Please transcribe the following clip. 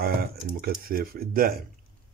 المكثف الدائم.